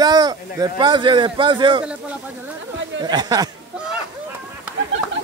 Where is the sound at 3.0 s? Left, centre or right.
Centre.